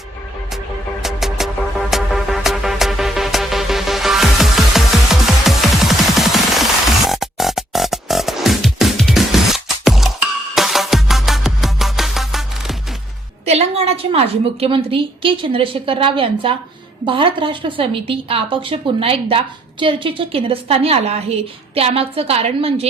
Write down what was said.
तेलंगणाचे माजी मुख्यमंत्री के. चंद्रशेखर राव यांचा भारत राष्ट्र समिती हा पक्ष पुन्हा एकदा चर्चेच्या केंद्रस्थानी आला आहे. त्यामागचं कारण म्हणजे.